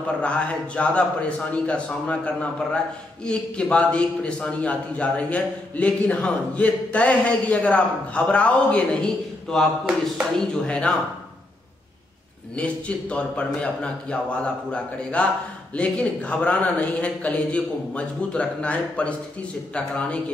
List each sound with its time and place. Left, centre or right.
0.2 s a man's voice: centre
12.5 s a man's voice: centre